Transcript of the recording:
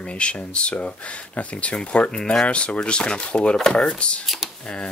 Information, so nothing too important there. So we're just going to pull it apart and